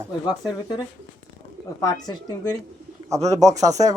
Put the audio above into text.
ওই বক্সের ভিতরে ওই পাট সিস্টেম করি। আপনাদের বক্স আছে?